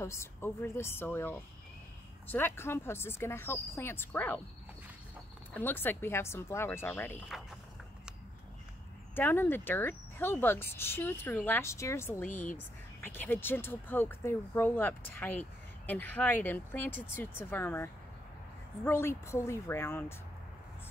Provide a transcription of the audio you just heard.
Over the soil. So that compost is going to help plants grow. And looks like we have some flowers already. Down in the dirt, pillbugs chew through last year's leaves. I give a gentle poke, they roll up tight and hide in planted suits of armor. Roly-poly round.